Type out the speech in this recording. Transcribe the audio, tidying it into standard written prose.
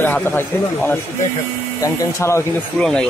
হাতা থাকবে, অনেক can can ছাড়াও কিন্তু ফুলও নাই।